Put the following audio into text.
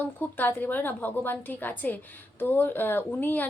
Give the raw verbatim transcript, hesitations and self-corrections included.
খুব তাড়াতাড়ি বলে না ভগবান ঠিক আছে, তো উনি আর।